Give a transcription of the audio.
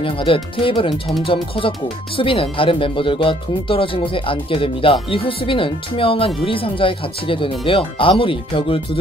운영하듯 테이블은 점점 커졌고 수빈은 다른 멤버들과 동떨어진 곳에 앉게 됩니다. 이후 수빈은 투명한 유리상자에 갇히게 되는데요. 아무리 벽을